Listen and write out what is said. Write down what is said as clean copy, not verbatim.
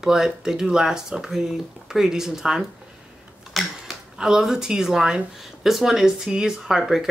But they do last a pretty decent time. I love the Tease line. This one is Tease Heartbreaker.